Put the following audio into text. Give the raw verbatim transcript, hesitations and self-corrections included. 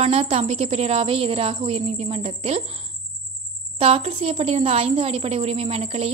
தம்பிக்க பெரேராவை எதிராக உயர்நீதிமன்றத்தில் தாக்கல் செய்யப்பட்டிருந்த ஐந்து அடிப்படை உரிமை மனுக்களை.